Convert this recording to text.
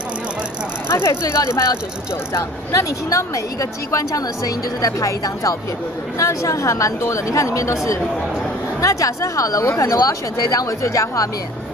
它可以最高连拍到99张。那你听到每一个机关枪的声音，就是在拍一张照片。那像还蛮多的，你看里面都是。那假设好了，我可能我要选这张为最佳画面。